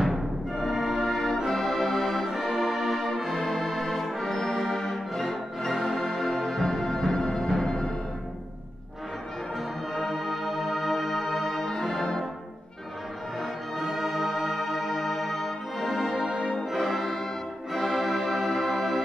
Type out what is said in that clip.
(no speech)